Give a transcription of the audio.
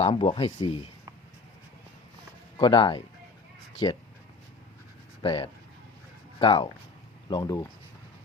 3บวกให้ 4 ก็ได้ 7 8 9 ลองดู